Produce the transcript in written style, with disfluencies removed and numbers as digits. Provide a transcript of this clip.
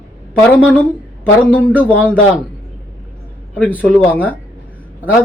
பரமனும் பரந்துண்டு வாழ்ந்தான் அப்படின்னு சொல்லுவாங்க. அதாவது.